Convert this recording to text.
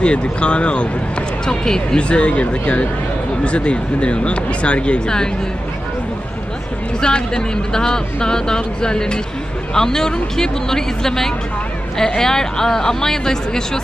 Yedik, kahve aldık. Çok keyifli. Müzeye girdik yani müze değil, ne deniyor ona? Bir sergiye girdik. Sergi. Güzel bir deneyimdi. Daha daha daha güzellerini. Anlıyorum ki bunları izlemek, eğer Almanya'da yaşıyorsanız.